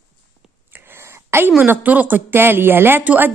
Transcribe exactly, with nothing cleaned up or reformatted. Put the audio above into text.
أي من الطرق التالية لا تؤدي؟